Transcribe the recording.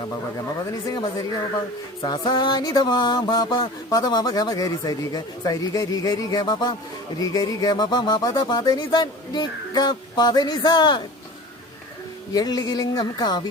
ഗ മ പ നി സ ഗ മ സ രി ഗ മ പ സ സ നി ധ മ മ പ പ ധ മ മ ഗ മ ഗ രി സ രി ഗ സ രി ഗ രി ഗ രി ഗ മ പ രി ഗ രി ഗ മ പ മ പ ധ പ ധ നി സ രി ഗ പ ധ നി സ. എള്ളികിലിംഗം കാവി.